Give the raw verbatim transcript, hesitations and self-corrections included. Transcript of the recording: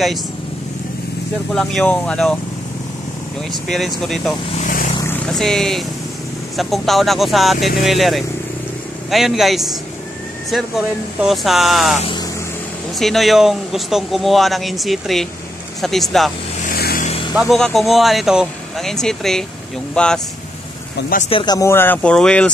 Guys, share ko lang yung ano, yung experience ko dito. Kasi sampung taon ako sa ten wheeler eh. Ngayon guys, share ko rin to sa kung sino yung gustong kumuha ng N C three sa Tesla. Bago ka kumuha nito ng N C three, yung bus, magmaster ka muna ng four wheels.